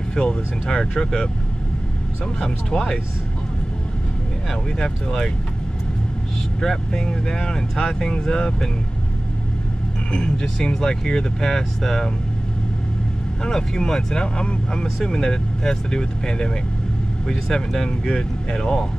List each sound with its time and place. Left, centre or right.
0.1 s speech: centre
2.7 s speech: left
6.6 s speech: centre
10.1 s speech: centre
13.4 s speech: centre